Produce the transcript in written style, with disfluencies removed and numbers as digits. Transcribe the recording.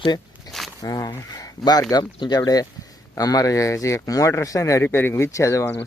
છે બાર ગામ, કેમ કે આપણે અમારે જે એક મોટર છે ને રિપેરિંગ વીછા જવાનું.